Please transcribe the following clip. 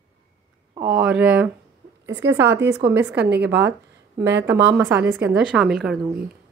और इसके साथ ही इसको मिक्स करने के बाद मैं तमाम मसाले इसके अंदर शामिल कर दूँगी।